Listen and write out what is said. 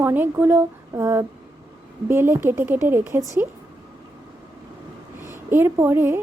অনেকগুলো বেলে কেটে কেটে রেখেছি। এরপরে।